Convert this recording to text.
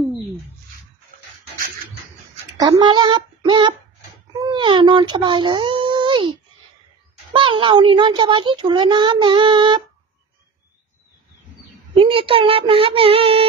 กลับมาแล้วครับแม่ครับ เนี่ยนอนสบายเลย บ้านเรานี่นอนสบายที่สุดเลยนะครับแม่ครับ ยินดีต้อนรับนะครับแม่